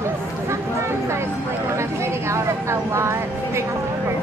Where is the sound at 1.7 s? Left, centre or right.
Right.